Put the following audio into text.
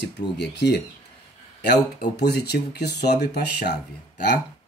Esse plug aqui é o positivo que sobe para a chave, tá?